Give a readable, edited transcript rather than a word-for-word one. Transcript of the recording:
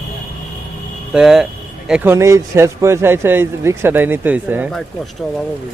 তা এখন এই শেষ পয়সা এসে এই রিক্সাটাই নিতে হয়েছে। ভাই কষ্ট অভাব।